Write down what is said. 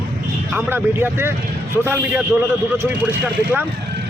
আমরা মিডিয়াতে, সোশ্যাল মিডিয়ার দৌলতে দুটো ছবি পরিষ্কার দেখলাম।